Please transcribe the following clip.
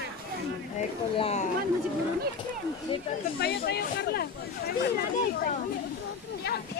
Eccola. Tayo, tayo, Carla.